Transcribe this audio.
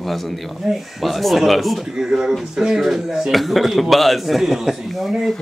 Basta, basta. Tutti che la cosa sta scrivendo. Se lui vuole Basta. Sì. Non è.